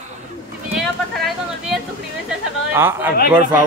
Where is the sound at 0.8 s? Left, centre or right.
Centre.